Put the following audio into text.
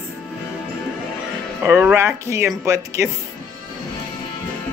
Rocky and Butkus.